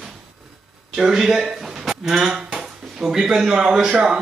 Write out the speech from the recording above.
Ciao, j'y vais. Hein? Oublie pas de nourrir le chat, hein.